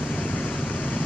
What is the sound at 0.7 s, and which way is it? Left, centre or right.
Vehicle, left.